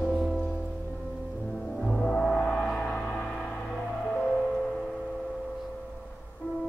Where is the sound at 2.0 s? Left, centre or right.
Centre.